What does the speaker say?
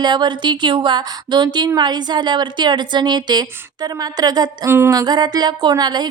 किंवा 2-3 माळी झाल्यावरती अडचण येते. तर मात्र घरातल्या कोणालाही.